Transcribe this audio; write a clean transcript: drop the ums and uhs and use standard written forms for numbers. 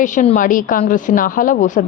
ಮಾಡಿ ಕಾಂಗ್ರೆಸ್ಸಿನ ಹಲವು.